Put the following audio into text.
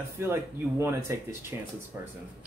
I feel like you want to take this chance with this person.